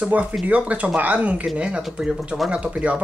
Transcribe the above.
Sebuah video percobaan mungkin ya, nggak tahu video percobaan atau video apa.